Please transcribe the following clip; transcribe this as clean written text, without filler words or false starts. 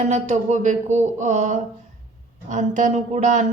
ತಗೋಬೇಕು ಅಂತಲೂ ಕೂಡ.